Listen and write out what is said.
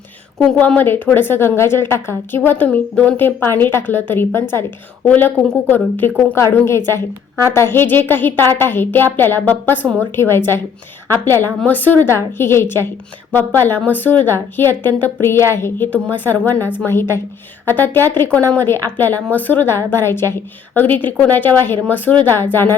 कुंकवामध्ये थोडंसं गंगाजल टाका किंवा तुम्ही 2 थेंब पाणी टाकलं तरी पण चालेल. ओलं कुंकू करून त्रिकोण काढून घ्यायचा आहे. आता हे जे काही ताट आहे ते आपल्याला बाप्पासमोर ठेवायचं आहे. आपल्याला मसूर डाळ ही घ्यायची आहे. बाप्पाला मसूर डाळ ही अत्यंत प्रिय आहे हे तुम्हा सर्वांनाच माहीत आहे. आता त्या त्रिकोणामध्ये आपल्याला मसूर डाळ भरायची आहे. अगदी त्रिकोणाच्या बाहेर मसूर डाळ जाणार.